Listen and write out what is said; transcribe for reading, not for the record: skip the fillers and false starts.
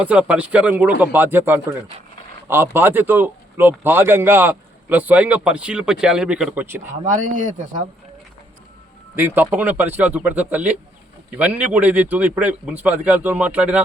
సమస్యల పరిష్కారం కూడా ఒక బాధ్యత అంటున్నాను. ఆ బాధ్యతలో భాగంగా ఇలా స్వయంగా పరిశీలింప చేయాలని ఇక్కడికి వచ్చింది. हमारे नहीं थे साहब। దీనికి తప్పకుండా పరిష్కారం చూపెడతా తల్లి. ఇవన్నీ కూడా ఏదైతుందో ఇప్పుడే మున్సిపల్ అధికారులతో మాట్లాడినా.